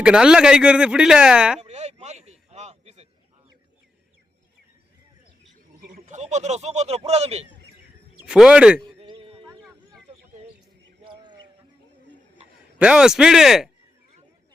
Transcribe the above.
நல்ல கைக்கு வருது, பிடில. Super throw, super throw, புறா தம்பி. போடு, வேவ ஸ்பீடு.